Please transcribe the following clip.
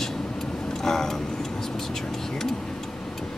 Am I supposed to turn here?